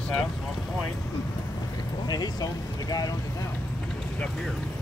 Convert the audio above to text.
House, North Point. And he sold it to the guy that owns it now, which is up here.